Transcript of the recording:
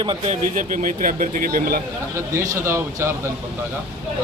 ಮತ್ತೆ ಬಿಜೆಪಿ ಮೈತ್ರಿ ಅಭ್ಯರ್ಥಿಗೆ ಬೆಂಬಲ. ಅಂದರೆ ದೇಶದ ವಿಚಾರದಲ್ಲಿ ಬಂದಾಗ.